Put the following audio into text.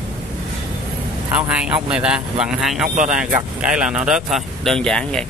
Tháo hai ốc này ra, vặn hai ốc đó ra, gật cái là nó rớt thôi, đơn giản vậy.